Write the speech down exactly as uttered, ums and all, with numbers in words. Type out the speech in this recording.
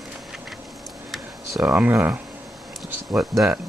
So I'm gonna just let that